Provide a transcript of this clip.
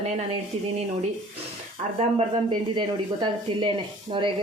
ನಾನು ಹೇಳ್ತಿದ್ದೀನಿ ನೋಡಿ, ಅರ್ಧಂಬರ್ಧಂ ಬೆಂದಿದೆ ನೋಡಿ, ಗೊತ್ತಾಗುತ್ತಿಲ್ಲೇನೆ ನೊರೆಗೆ.